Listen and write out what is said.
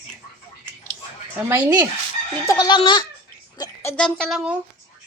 Hermione, dito ka lang nga. Dan ka lang oh.